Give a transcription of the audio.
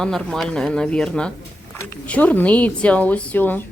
Нормальная, наверное. Чорниця ось.